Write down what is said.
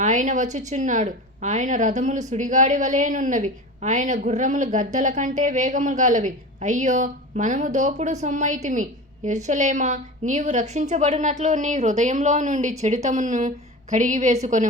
ఆయన వచ్చుచున్నాడు. ఆయన రథములు సుడిగాలి వలెనున్నవి, ఆయన గుర్రములు గద్దల కంటే వేగము గలవి. అయ్యో, మనము దోపుడు సొమ్మైతిమి. యెరూషలేమా, నీవు రక్షించబడునట్లు నీ హృదయంలో నుండి చెడుతనమును కడిగివేసుకొను.